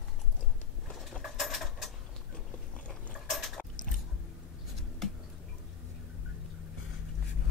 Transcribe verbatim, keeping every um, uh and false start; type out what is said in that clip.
(no speech)